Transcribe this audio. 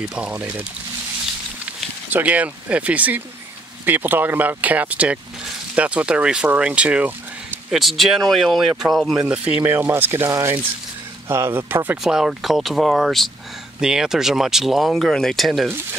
Pollinated. So again, if you see people talking about capstick, that's what they're referring to. It's generally only a problem in the female muscadines. The perfect flowered cultivars, the anthers are much longer and they tend to